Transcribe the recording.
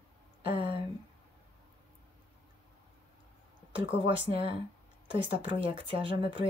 Tylko właśnie to jest ta projekcja, że my